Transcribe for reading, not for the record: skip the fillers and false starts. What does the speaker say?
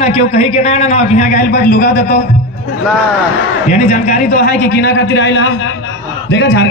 क्यों कही के ना ना कि यहाँ के आइल बाद लुगा देतो ना, यानी जानकारी तो है कि किना खातिर आइल। देखा।